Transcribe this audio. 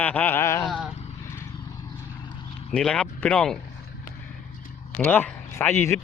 นี่แหละครับพี่น้อง เนอะสาย20